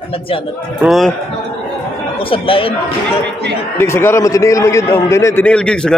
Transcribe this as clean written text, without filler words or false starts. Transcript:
Nadya. Ako sa lain. Di sagara matiniil man gyud ang dinay tiniil gyud.